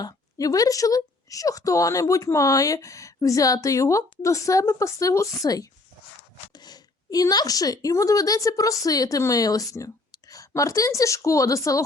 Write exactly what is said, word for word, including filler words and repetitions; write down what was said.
І вирішили, що хто-небудь має взяти його до себе пасти гусей. Інакше йому доведеться просити милостню. Мартинці шкода стало.